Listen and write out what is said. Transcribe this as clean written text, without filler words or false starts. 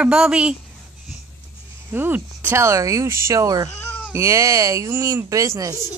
Bubby. You tell her, you show her. Yeah, you mean business.